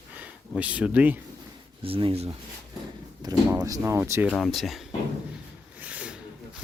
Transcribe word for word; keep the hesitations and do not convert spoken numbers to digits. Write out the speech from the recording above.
Ось сюди, знизу трималась на оцій рамці.